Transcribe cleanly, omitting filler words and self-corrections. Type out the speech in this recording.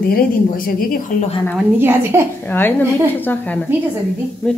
धेरै दिन भइसक्यो कि खल्लो खाना भन्ने कि अझै। होइन, मिठो छ खाना। मिठो छ दिदी।